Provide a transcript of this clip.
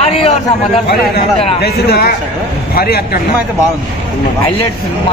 భారీ actor. Cinema అయితే బాగుంది. Highlight cinema.